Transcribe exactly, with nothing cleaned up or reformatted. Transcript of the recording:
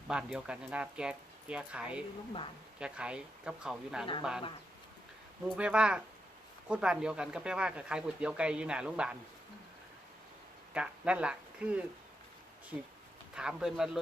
บ้านเดียวกันนะแกแกขาย อยู่โรงพยาบาล แกขายกับเขาวอยู่หน้าโรงพยาบาล หมู่แพรว่าคนบ้านเดียวกันกับแพรว่าก็ขายก๋วยเตี๋ยวไก่อยู่หน้าโรงพยาบาล กะนั่นแหละคือ ขีดถามเพิ่นว่า